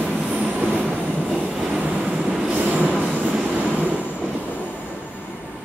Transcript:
(no speech)